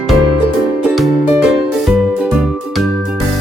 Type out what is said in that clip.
(no speech)